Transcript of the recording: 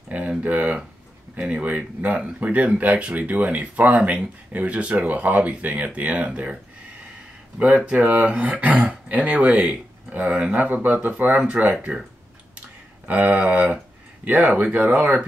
And anyway, we didn't actually do any farming. It was just sort of a hobby thing at the end there. But anyway, enough about the Farmtractor. Yeah, we got all our